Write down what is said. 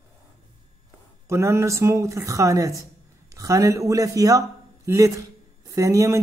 قلنا نرسمو ثلاث خانات، الخانة الأولى فيها لتر، الثانية ما.